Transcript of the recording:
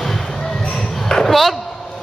Come on.